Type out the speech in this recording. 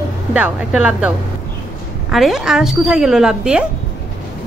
দাও একটা লাভ দাও। আরে আয়াস কোথায় গেল লাভ দিয়ে?